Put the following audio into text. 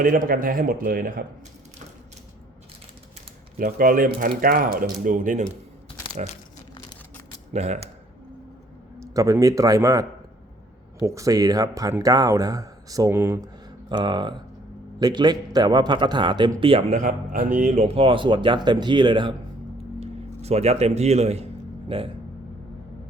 นี้รับประกันแท้ให้หมดเลยนะครับ แล้วก็เล่ม1,900เดี๋ยวผมดูนิดหนึ่ง นะฮะ ก็เป็นมีดไตรมาส64นะครับ1,900นะทรง เล็กๆ แต่ว่าพระคาถาเต็มเปี่ยมนะครับ อันนี้หลวงพ่อสวดยัดเต็มที่เลยนะครับ สวดยัดเต็มที่เลยนะ